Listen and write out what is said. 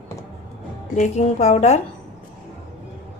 Baking powder.